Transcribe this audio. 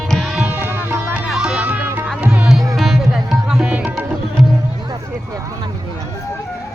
প্রণাম দিলাম।